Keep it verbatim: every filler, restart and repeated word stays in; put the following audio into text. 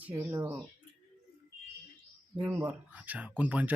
ছিল মেম্বার। আচ্ছা, কোন পঞ্চায়েত?